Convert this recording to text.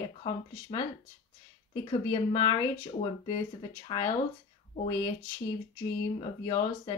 Accomplishment. There could be a marriage or a birth of a child or a achieved dream of yours that